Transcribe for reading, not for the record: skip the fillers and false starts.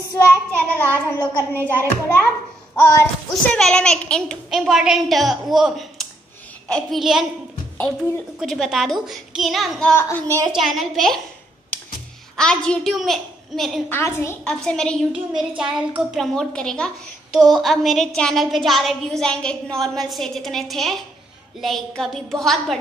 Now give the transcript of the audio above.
Swag channel आज हम लोग करने जा रहे हैं कोलैब। और उससे पहले मैं एक इम्पोर्टेंट वो एपिल कुछ बता दूं कि ना मेरे चैनल पे आज यूट्यूब में मेरे आज नहीं अब से मेरे यूट्यूब मेरे चैनल को प्रमोट करेगा, तो अब मेरे चैनल पे ज़्यादा व्यूज़ आएंगे नॉर्मल से जितने थे, लाइक अभी बहुत बढ़।